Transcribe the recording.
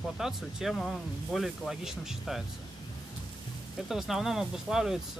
Эксплуатацию, тем он более экологичным считается. Это в основном обуславливается.